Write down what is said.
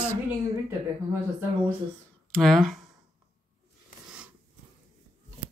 Winterberg, man weiß, was da los ist. Ja.